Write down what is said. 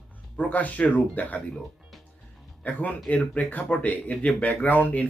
প্রকাশ্যে রূপ দেখা দিল। এখন এর প্রেক্ষাপটে এর যে ব্যাকগ্রাউন্ড।